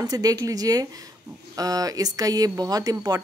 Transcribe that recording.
से देख लीजिए, इसका ये बहुत इम्पोर्टेंट।